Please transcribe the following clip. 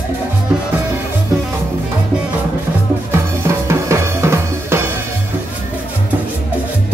(no speech)